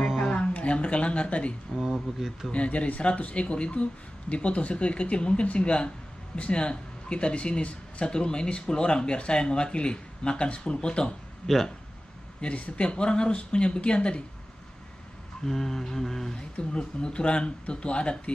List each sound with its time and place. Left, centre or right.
0.2 s speech: left
1.8 s speech: centre
2.5 s speech: left
11.4 s speech: centre
12.4 s speech: left
15.4 s mantra: centre
16.7 s speech: left